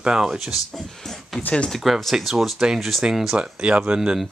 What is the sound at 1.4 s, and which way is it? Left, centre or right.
Speech, left.